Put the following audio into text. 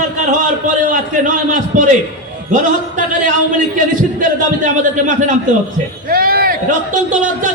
সরকার হওয়ার পরেও আজকে 9 মাস পরে গণহত্যাকারী আওয়ামী লীগকে নিষিদ্ধের দাবিতে আমাদেরকে মাঠে নামতে হচ্ছে। এটা অত্যন্ত লজ্জা।